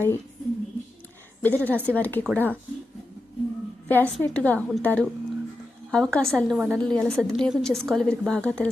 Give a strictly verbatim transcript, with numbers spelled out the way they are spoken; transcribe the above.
మిథున రాశి వారికి కూడా ఫ్యాసినేట్గా ఉంటారు. అవకాశాలను, వనరులను ఎలా సద్వినియోగం చేసుకోవాలో వీరికి బాగా తెలుసు.